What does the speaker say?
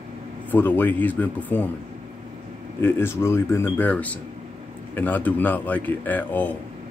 For the way he's been performing. It's really been embarrassing. And I do not like it at all.